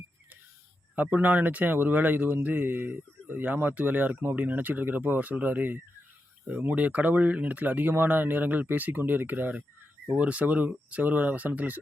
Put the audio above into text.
அப்படி நான் நினச்சேன், ஒருவேளை இது வந்து ஏமாத்து வேலையாக இருக்குமோ அப்படின்னு நினச்சிட்டு இருக்கிறப்போ அவர் சொல்கிறாரு, உங்களுடைய கடவுள் என்னிடத்தில் அதிகமான நேரங்கள் பேசிக்கொண்டே இருக்கிறார். ஒவ்வொரு செவரு வசனத்தில்.